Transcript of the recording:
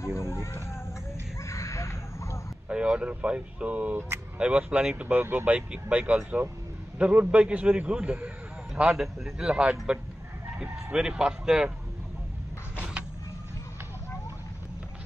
Only. I ordered 5, so I was planning to go bike also. The road bike is very good. Hard, little hard, but it's very faster.